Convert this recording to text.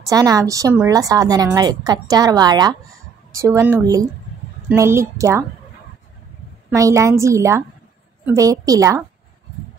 ആവശ്യമുള്ള സാധനങ്ങൾ: കറ്റാർവാഴ, ചുവന്നുള്ളി, നെല്ലിക്ക, മൈലാഞ്ചിയില, വേപ്പില.